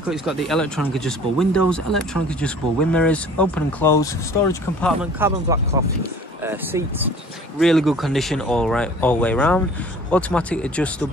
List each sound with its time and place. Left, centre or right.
0.0 s speech: centre
5.2 s speech: centre